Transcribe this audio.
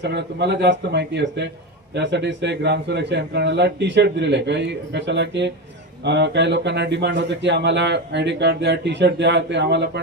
सगळं तुम्हाला जास्त माहिती असते. त्यासाठी ते ग्राम सुरक्षा यंत्रणेला टी शर्ट दिलेले आहे. काही कशाला की काही लोकांना डिमांड होतं की आम्हाला ID card द्या, टी शर्ट द्या, ते आम्हाला पण.